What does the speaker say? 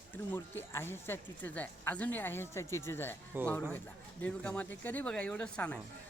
त्रिमूर्ती आहेच त्या तिथेच आहे, अजूनही आहेच त्या तिथेच आहे. हो का? माहूरगडला रेणुका माते कधी बघा, एवढं स्थान आहे.